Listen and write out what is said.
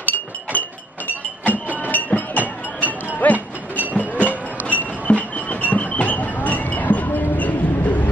Weh.